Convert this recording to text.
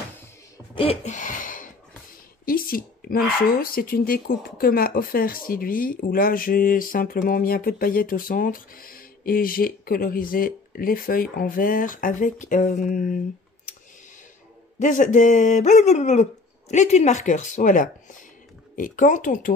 Et ici, même chose, c'est une découpe que m'a offert Sylvie, où là, j'ai simplement mis un peu de paillettes au centre et j'ai colorisé les feuilles en vert avec les Twin Markers, voilà. Et quand on tourne,